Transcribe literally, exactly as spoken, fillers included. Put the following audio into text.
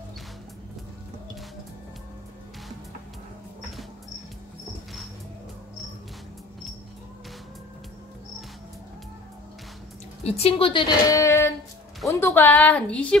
이 친구들은 온도가 한 이십.